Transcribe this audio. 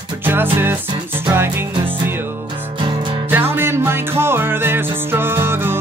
For justice and striking the seals. Down in my core there's a struggle.